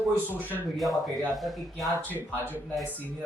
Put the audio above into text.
કોઈ સોશિયલ મીડિયામાં કર્યા હતા કે ક્યાં છે ભાજપના એ સિનિયર.